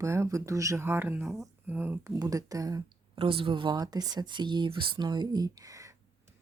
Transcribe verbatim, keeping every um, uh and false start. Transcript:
Ви дуже гарно е, будете розвиватися цією весною і.